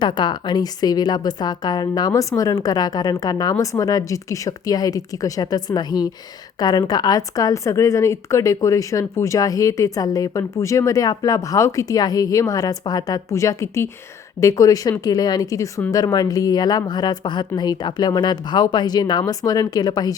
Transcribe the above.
टाका आणि सेवेला बसा, कारण नामस्मरण करा, कारण का नामस्मरणात जितकी शक्ती आहे तितकी कशातच नाही. कारण का आजकाल सगळेजण इतकं डेकोरेशन, पूजा हे ते चाललंय, पण पूजेमध्ये आपला भाव किती आहे हे महाराज पाहतात. पूजा किती डेकोरेशन केलं आहे आणि किती सुंदर मांडली याला महाराज पाहत नाहीत. आपल्या मनात भाव पाहिजे, नामस्मरण केलं पाहिजे.